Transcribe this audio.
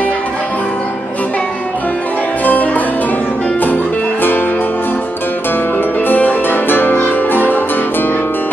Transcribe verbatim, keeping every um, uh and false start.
(no speech)